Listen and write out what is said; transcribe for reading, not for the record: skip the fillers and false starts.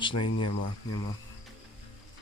Nie ma, nie ma.